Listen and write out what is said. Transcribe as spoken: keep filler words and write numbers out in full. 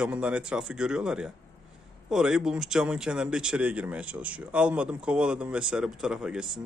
Camından etrafı görüyorlar ya. Orayı bulmuş, camın kenarında içeriye girmeye çalışıyor. Almadım, kovaladım vesaire, bu tarafa geçsin.